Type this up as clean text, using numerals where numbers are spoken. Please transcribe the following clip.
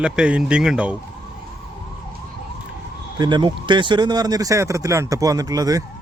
നല്ല പെയിൻറ്റിങ് ഉണ്ടാവും. പിന്നെ മുക്തേശ്വരം എന്ന് പറഞ്ഞൊരു ക്ഷേത്രത്തിലാണ് കേട്ടോ വന്നിട്ടുള്ളത്.